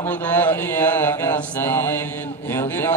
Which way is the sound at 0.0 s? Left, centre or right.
Centre.